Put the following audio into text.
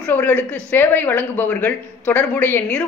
அவர்களுக்கு சேவை வழங்குபவர்கள் தொடர்புடைய.